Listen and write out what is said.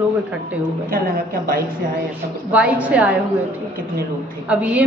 लोग इकट्ठे हो गए। क्या लगा, क्या बाइक से आए ऐसा कुछ? बाइक से आए हुए थे। कितने लोग थे? अब ये।